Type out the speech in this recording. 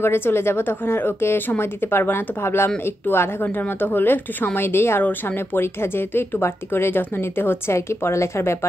ঘরে চলে যাব, তখন আর ওকে সময় দিতে পারবো না। তো ভাবলাম একটু আধা ঘন্টার মতো হলে একটু সময় দিই। আর ওর সামনে পরীক্ষা যেহেতু, একটু বাড়তি করে যত্ন নিতে হচ্ছে আর কি, পড়ালেখার ব্যাপার।